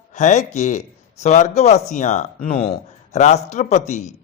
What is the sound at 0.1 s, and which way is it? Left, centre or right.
A man's voice, left.